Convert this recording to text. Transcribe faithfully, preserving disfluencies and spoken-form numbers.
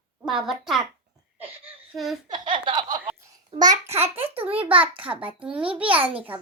বাবা থাক। হুম। ভাত খাতে তুমি ভাত খাবা, তুমি বিরিয়ানি খাবা।